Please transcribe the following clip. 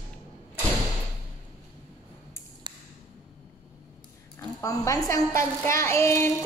Ang pambansang pagkain.